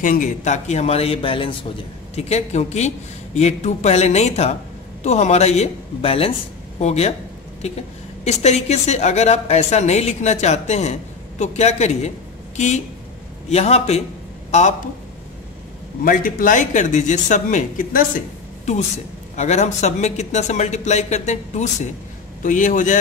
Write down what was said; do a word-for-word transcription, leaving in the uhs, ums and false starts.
लिखेंगे ताकि हमारा ये बैलेंस हो जाए, ठीक है, क्योंकि ये टू पहले नहीं था तो हमारा ये बैलेंस हो गया, ठीक है। इस तरीके से अगर आप ऐसा नहीं लिखना चाहते हैं तो क्या करिए कि यहाँ पे आप मल्टीप्लाई कर दीजिए सब में कितना से, टू से। अगर हम सब में कितना से मल्टीप्लाई करते हैं, टू से, तो ये हो जाएगा।